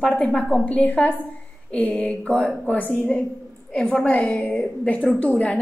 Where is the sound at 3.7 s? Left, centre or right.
Left.